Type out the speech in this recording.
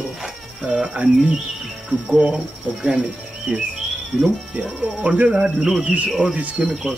A need to go organic. Yes. You know? Yeah. On the other hand, you know, all these chemicals.